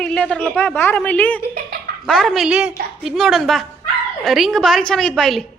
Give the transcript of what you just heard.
ಇಲ್ಲೇ ಅದ್ರಲ್ಲಪ್ಪ. ಬಾರಮ್ಮ ಇಲ್ಲಿ, ಬಾರಮ್ಮ ಇಲ್ಲಿ. ಇದು ನೋಡೋಣ ಬಾ. ರಿಂಗ್ ಭಾರಿ ಚೆನ್ನಾಗಿತ್ತು, ಬಾ ಇಲ್ಲಿ.